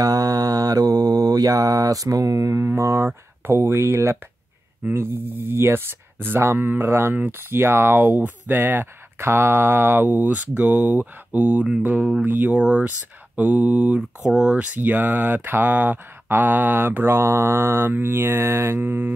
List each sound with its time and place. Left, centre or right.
0.0 s mantra: right
3.4 s speech: right